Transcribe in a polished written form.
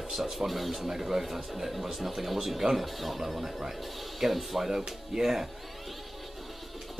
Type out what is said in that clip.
Such fond memories of the Mega Drive. That was nothing I wasn't gonna not love on it. Right. Get him, Fido. Yeah.